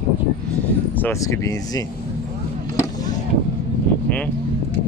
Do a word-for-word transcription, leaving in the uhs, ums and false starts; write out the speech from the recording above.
Заводской бензин.